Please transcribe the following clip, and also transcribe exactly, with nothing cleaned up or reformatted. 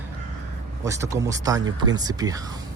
Ось в такому стані, в принципі.